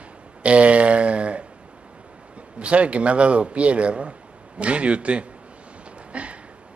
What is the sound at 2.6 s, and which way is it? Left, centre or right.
Speech, right.